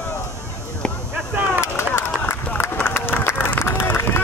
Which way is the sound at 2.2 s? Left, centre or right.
Left.